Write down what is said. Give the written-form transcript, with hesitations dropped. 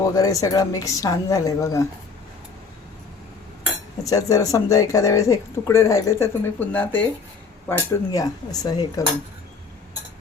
वगैरे सगळं मिक्स छान झालं आहे बघा. ह्याच्यात जर समजा एखाद्या वेळेस एक तुकडे राहिले तर तुम्ही पुन्हा ते वाटून घ्या असं हे करून.